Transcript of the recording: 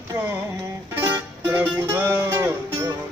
Μου τραγουδάω.